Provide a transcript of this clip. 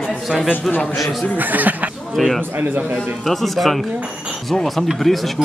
Auf sein Bett wird noch geschissen. Digga. Ich muss eine Sache erwähnen. Das ist krank. So, was haben die Bres sich geholt?